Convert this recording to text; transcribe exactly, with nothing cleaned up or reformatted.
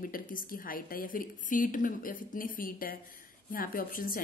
Metre की इसकी height है, या फिर फीट में, या फिर इतने फीट है। यहाँ पे ऑप्शन।